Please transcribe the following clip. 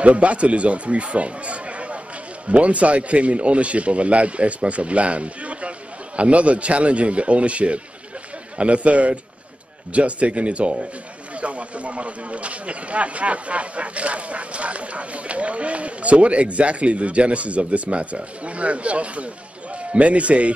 The battle is on three fronts. One side claiming ownership of a large expanse of land, another challenging the ownership, and a third just taking it all. So what exactly is the genesis of this matter? Many say